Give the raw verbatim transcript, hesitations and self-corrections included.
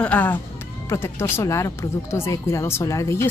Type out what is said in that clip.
Uh, protector solar o productos de cuidado solar de.